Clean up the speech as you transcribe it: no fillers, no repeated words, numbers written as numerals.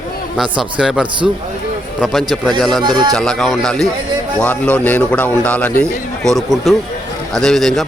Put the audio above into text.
నా సబ్స్క్రైబర్సు, ప్రపంచ ప్రజలందరూ చల్లగా ఉండాలి, వారిలో నేను కూడా ఉండాలని కోరుకుంటూ, అదేవిధంగా.